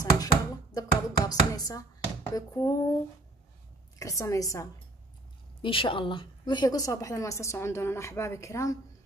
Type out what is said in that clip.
Insha Allah dabkaad u gaabsanaysaa, way kuu karsamaysaa insha Allah. Wixii kusoo baxdan waa isla socon doonaan, axbaabi kiraam.